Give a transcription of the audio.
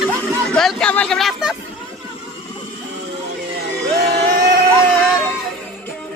Welcome, welcome রাস্তা।